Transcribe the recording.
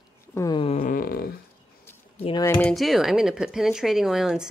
You know what I'm going to do? I'm going to put penetrating oil and